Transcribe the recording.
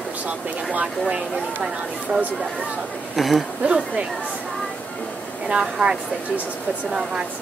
Or something and walk away, and then you find out he froze to death or something. Little things in our hearts that Jesus puts in our hearts.